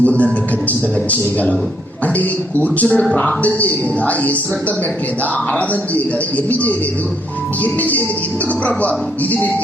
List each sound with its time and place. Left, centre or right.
0.0 s speech: left
5.5 s speech: left